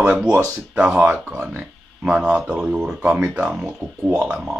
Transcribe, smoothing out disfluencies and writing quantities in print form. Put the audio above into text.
Vuosi sitten tähän aikaan, niin mä en ajatellut juurikaan mitään muuta kuin kuolemaa.